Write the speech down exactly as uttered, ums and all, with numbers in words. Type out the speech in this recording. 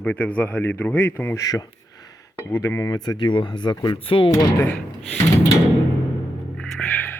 Робити взагалі другий, тому що будемо ми це діло закольцовувати.